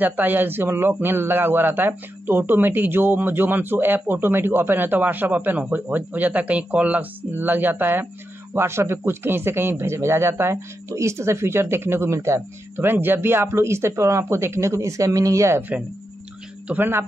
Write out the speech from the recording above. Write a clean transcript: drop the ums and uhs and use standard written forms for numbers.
जाता है या इसके लॉक नहीं लगा हुआ रहता है तो ऑटोमेटिक जो मन सो app automatic open होता है, व्हाट्सअप ओपन हो जाता है, कहीं कॉल लग जाता है, व्हाट्सएप पे कुछ कहीं से कहीं भेजा जाता है। तो इस तरह से फीचर देखने को मिलता है। तो फ्रेंड जब भी आप लोग इस तरह प्रॉब्लम आपको देखने को, इसका मीनिंग यह है फ्रेंड। तो फ्रेंड आप।